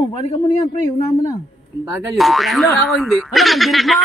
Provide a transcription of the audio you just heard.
Balikan mo na yan, pre. Unahan mo na. Ang bagal yun. Titirahin na ako, hindi. Alam, mandirigma.